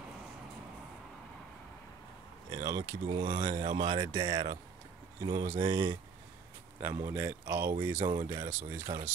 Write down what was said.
And I'm gonna keep it 100. I'm out of data. You know what I'm saying? I'm on that always on data, so it's kind of